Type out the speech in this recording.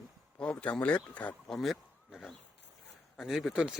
เพาะจากเมล็ดครับเพาะเม็ดนะครับ อันนี้เป็นต้น